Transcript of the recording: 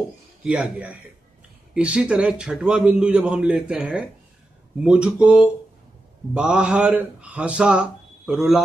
किया गया है। इसी तरह छठवां बिंदु जब हम लेते हैं, मुझको बाहर हंसा रुला।